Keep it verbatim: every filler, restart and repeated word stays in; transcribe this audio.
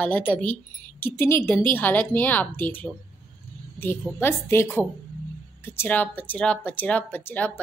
हालत अभी कितनी गंदी हालत में है, आप देख लो, देखो बस देखो, कचरा पचरा पचरा पचरा।